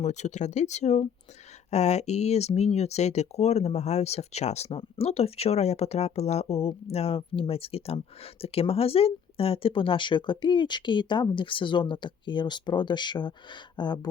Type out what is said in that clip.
Цю традицію і змінюю цей декор, намагаюся вчасно. Ну, то вчора я потрапила в німецький там такий магазин, типу нашої копієчки, і там в них сезонно такий розпродаж.